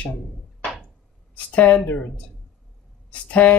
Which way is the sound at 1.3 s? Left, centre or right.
Left.